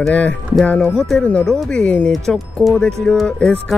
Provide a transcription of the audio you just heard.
ね。で、ホテルのロビーに直行できるエスカ